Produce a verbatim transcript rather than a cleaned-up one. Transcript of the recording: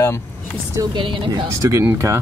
Um, She's still getting in a car. Yeah, still getting in the car.